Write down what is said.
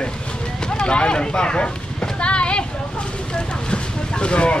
来200块。这个。